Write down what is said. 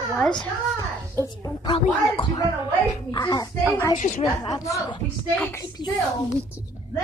Was. It's probably in the car. Elijah's really loud, so I could be sneaky.